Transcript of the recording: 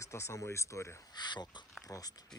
Та сама історія. Шок просто.